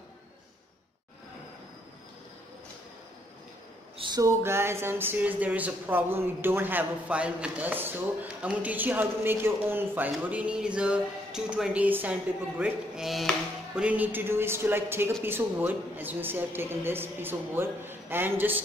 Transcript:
So guys, I'm serious, there is a problem. We don't have a file with us. So I'm going to teach you how to make your own file. What you need is a 220 sandpaper grit, and what you need to do is to like take a piece of wood. As you can see, I've taken this piece of wood and just